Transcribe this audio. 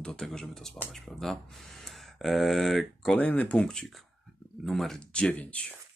Do tego, żeby to spawać, prawda? Kolejny punkcik, numer 9.